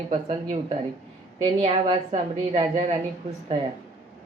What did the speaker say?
પસંદગી ઉતારી. તેની આ વાત સાંભળી રાજા રાની ખુશ થયા.